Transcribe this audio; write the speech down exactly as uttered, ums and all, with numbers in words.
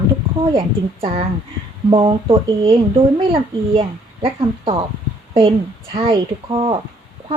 ทุกข้ออย่างจริงจัง มองตัวเองโดยไม่ลำเอียง และคำตอบเป็นใช่ทุกข้อ